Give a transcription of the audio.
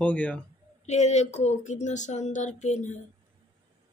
हो गया। ये देखो कितना शानदार पेन है।